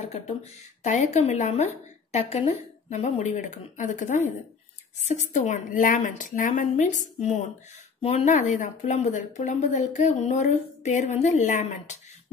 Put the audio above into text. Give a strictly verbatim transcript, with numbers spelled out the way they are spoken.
இருக்கட்டும், தயக்கம் இல்லாமல் டக்குன்னு நம்ம முடிவெடுக்கணும். அதுக்கு தான் இது. Sixth one, lament. Lament means moan. மோன்னா அதே தான், புலம்புதல். புலம்புதலுக்கு இன்னொரு பேர் வந்து லேமெண்ட்.